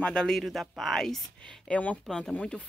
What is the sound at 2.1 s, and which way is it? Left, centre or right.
Speech, centre.